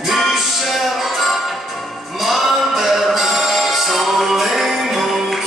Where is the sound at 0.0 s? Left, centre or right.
Centre.